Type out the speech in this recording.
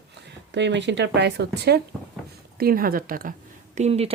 তো এই মেশিনটার প্রাইস হচ্ছে 3000 টাকা। 3 লিটার।